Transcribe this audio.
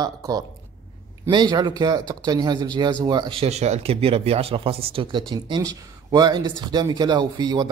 Core. ما يجعلك تقتني هذا الجهاز هو الشاشة الكبيرة ب 10.36 إنش، وعند استخدامك له في وضع.